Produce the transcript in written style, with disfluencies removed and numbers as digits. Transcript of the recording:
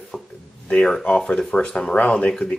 they are offered the first time around, they could be